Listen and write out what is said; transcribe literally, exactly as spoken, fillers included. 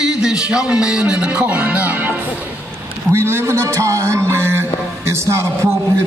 This young man in the car. Now, we live in a time where it's not appropriate.